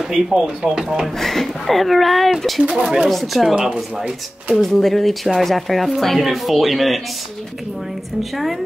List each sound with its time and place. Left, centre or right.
0.1 s speech: centre
0.8 s speech: centre
2.7 s speech: centre
3.1 s speech: centre
3.5 s speech: centre
4.6 s speech: centre
8.2 s speech: centre